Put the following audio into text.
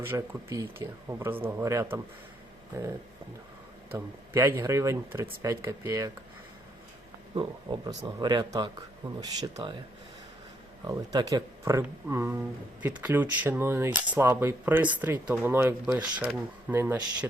Вже копійки, образно говоря, там 5 гривень 35 копійок. Ну, образно говоря, так воно считає. Але так як підключений слабий пристрій, то воно якби ще не насчитає.